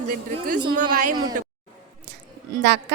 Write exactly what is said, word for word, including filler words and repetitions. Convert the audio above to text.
இருக்கு, சும்மா வாயை முட்டை. இந்த அக்கா.